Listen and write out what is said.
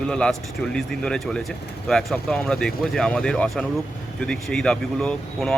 Last 40 দিন ধরে চলেছে। তো এক সপ্তাহ আমরা দেখব যে আমাদের আশানুরূপ যদি সেই দাবিগুলো কোনো।